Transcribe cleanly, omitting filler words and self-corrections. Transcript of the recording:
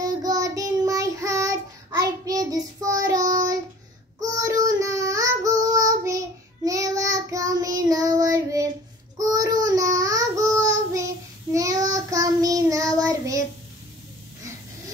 God in my heart, I pray this for all. Corona go away, never come in our way. Corona go away, never come in our way.